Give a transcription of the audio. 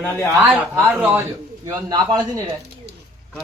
હાર હાર રહેવા દો. ઈવન ના પાડે છે ને રે.